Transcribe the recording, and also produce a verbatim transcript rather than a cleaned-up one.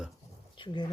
Çünkü.